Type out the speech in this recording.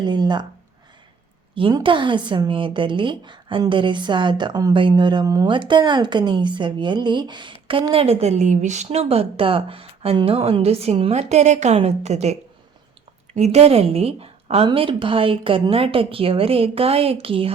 ಇಂತಹ ಸಮಯದಲ್ಲಿ, ಅಂದರೆ 1934ನೇ ಇಸವಿಯಲ್ಲಿ ಕನ್ನಡದಲ್ಲಿ ವಿಷ್ಣು ಭಕ್ತ ಅನ್ನೋ ಒಂದು ಸಿನಿಮಾ ತೆರೆ ಕಾಣುತ್ತದೆ. ಇದರಲ್ಲಿ ಅಮೀರ್ ಭಾಯ್ ಕರ್ನಾಟಕಿಯವರೇ ಗಾಯಕಿ.